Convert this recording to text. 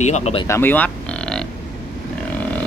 Hoặc là 780W. Đấy.